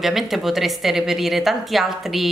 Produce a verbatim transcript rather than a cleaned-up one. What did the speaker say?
Ovviamente potreste reperire tanti altri.